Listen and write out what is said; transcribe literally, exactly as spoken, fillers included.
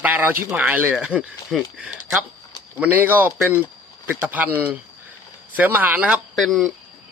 ตาเราชิบหายเลยอะ ครับ วันนี้ก็เป็นผลิตภัณฑ์ เสริมอาหารนะครับ เป็น